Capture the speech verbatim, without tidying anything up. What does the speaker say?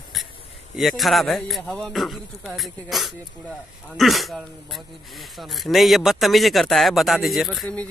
ये खराब है, ये हवा में गिर चुका है। देखिए गाइस, ये पूरा आंधी के कारण बहुत ही नुकसान हो। नहीं, ये बदतमीजी करता है, बता दीजिए। बदतमीजी।